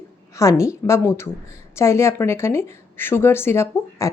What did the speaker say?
হানি বা মধু। চাইলে আপনারা এখানে সুগার সিরাপও অ্যাড।